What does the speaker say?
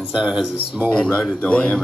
And so has a small rotor diameter.